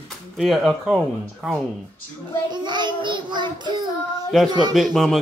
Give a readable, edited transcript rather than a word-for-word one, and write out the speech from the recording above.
Yeah, a comb. And I need one too. That's what Big Mama.